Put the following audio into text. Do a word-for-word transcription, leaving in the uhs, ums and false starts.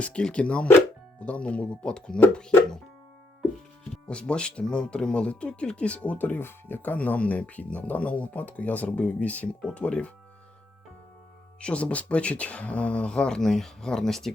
Скільки нам в даному випадку необхідно. Ось бачите, ми отримали ту кількість отворів, яка нам необхідна. В даному випадку я зробив вісім отворів, що забезпечить гарний, гарне стік.